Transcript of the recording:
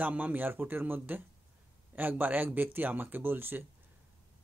দাম্মাম এয়ারপোর্টের মধ্যে একবার এক ব্যক্তি আমাকে বলছে।